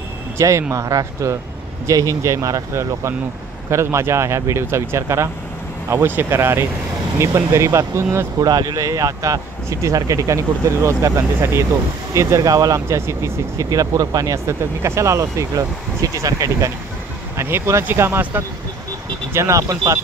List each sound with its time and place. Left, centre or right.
0.4 s speech: right
8.4 s speech: right
14.5 s speech: right
19.3 s speech: right